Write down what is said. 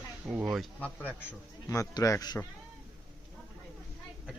উভয়। মাত্র 100। মাত্র 100।